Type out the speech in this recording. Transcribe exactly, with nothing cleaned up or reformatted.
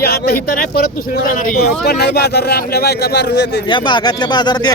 आता इथं नाही, परत दुसरीकडे जाणार आहे. पन्नास बाजार आपल्या बायका बाहेर येते. या भागातल्या बाजारात.